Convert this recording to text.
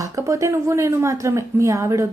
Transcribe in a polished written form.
కాకపోతే నువ్వు నేను మాత్రమే, మీ ఆవిడ.